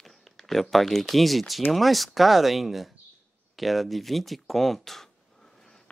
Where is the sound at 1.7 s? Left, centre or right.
Centre.